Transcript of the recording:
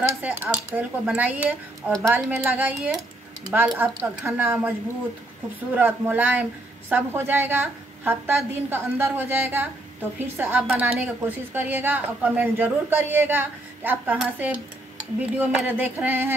तरह से आप तेल को बनाइए और बाल में लगाइए, बाल आपका घना, मजबूत, खूबसूरत, मुलायम सब हो जाएगा। हफ्ता दिन का अंदर हो जाएगा। तो फिर से आप बनाने की कोशिश करिएगा और कमेंट ज़रूर करिएगा कि आप कहाँ से वीडियो मेरे देख रहे हैं।